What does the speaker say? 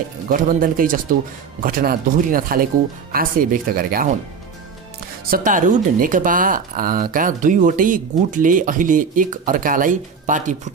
गठबन्धनकै जस्तो घटना दोहोरिन थालेको आशय व्यक्त गरेका हुन्। सत्तारूढ नेकपाका दुईवटै गुटले अहिले एक अर्कालाई पार्टी।